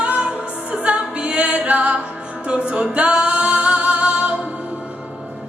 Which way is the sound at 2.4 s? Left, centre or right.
Right.